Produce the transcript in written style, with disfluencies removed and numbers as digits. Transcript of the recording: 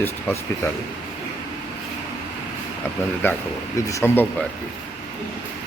Hospital আপনাদের দেখাবো যদি সম্ভব হয় আর কি।